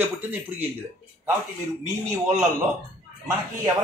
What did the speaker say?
పుట్టింది, ఇప్పటికీ హిందువే. కాబట్టి మీరు మీ మీ ఊళ్ళల్లో మనకి ఎవరు.